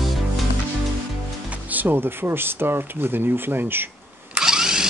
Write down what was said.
So the first start with a new flange.